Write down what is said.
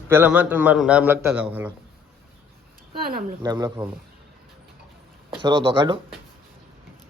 પેલા માં તમે મારું નામ લખતા જાઓ. હાલો. કા નામ લખ? નામ લખવામાં સરો તો કાઢો.